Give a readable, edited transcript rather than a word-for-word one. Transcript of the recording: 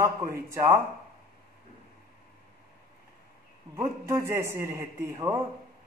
कोई चाह, बुद्ध जैसे रहती हो।